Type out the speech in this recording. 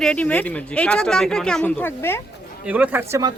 Readymade. Readymade, জি, কাজটা দেখেন এটার দামটা কেমন অনেক সুন্দর। থাকবে? এগুলো থাকছে মাত্র।